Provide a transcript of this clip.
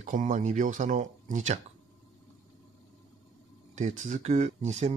コンマ2秒差の2着。で、続く2000